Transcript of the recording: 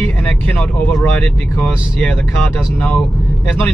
And I cannot override it because, yeah, the car doesn't know. There's not